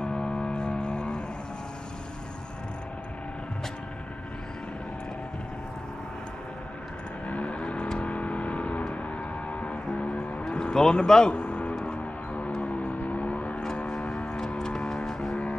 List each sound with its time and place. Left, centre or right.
0.0 s a sound: centre
7.2 s vehicle: left
9.5 s music: left
9.8 s vehicle: left
10.5 s speech: centre
11.3 s music: left
12.0 s music: left
12.6 s vehicle: left
13.8 s music: centre